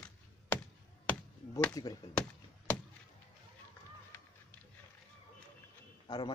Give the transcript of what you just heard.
ভর্তি করে ফেলবো। আর।